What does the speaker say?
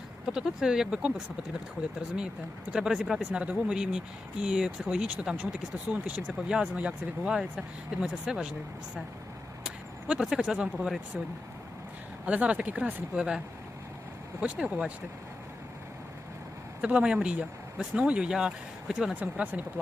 Тобто тут якби комплексно потрібно підходити, розумієте? Тут треба розібратися на родовому рівні і психологічно, там, чому такі стосунки, з чим це пов'язано, як це відбувається. Я думаю, це все важливо, все. От про це хотіла з вами поговорити сьогодні. Але зараз такий красень пливе. Ви хочете його побачити? Це була моя мрія. Весною я хотіла на цьому красені поплавати.